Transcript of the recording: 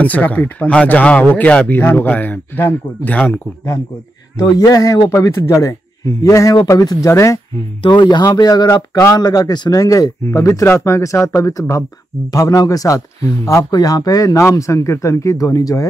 पंचसखा पीठ। हाँ, जहाँ हो क्या अभी हम लोग आए हैं ध्यानकुद। ध्यानकुद। तो ये है वो पवित्र जड़ें, ये है वो पवित्र जड़ें। तो यहाँ पे अगर आप कान लगा के सुनेंगे पवित्र आत्मा के साथ, पवित्र भावनाओं के साथ, आपको यहाँ पे नाम संकीर्तन की ध्वनि जो है।